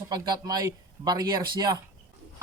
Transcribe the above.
Sapagkat may barrier siya.